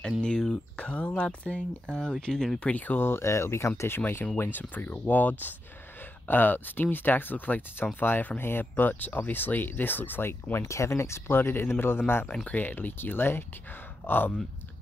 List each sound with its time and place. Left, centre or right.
0.2 s speech: centre
0.7 s speech: left
2.3 s speech: centre
2.6 s speech: left
3.0 s speech: left
3.9 s speech: left
10.6 s speech: left
11.2 s speech: left
12.4 s speech: left